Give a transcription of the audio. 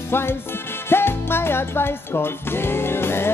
Twice. Take my advice, 'cause